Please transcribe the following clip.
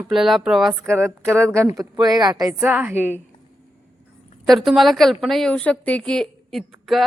आपल्याला प्रवास करत करत गणपतीपुळे गाठायचं आहे. तर तुम्हाला कल्पना येऊ शकते की इतकं.